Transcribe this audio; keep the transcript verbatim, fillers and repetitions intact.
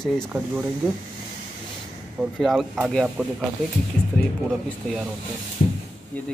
से इसका जोड़ेंगे और फिर आगे आपको दिखाते हैं कि किस तरह ये पूरा पीस तैयार होता है। ये।